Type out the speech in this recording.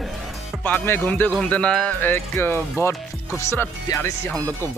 Park में घूमते घूमते ना एक बहुत खूबसूरत प्यारी सी हम लोग को।